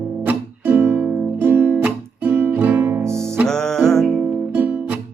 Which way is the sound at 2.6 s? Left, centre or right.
Right.